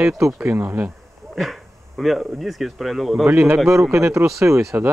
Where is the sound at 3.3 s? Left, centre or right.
Right.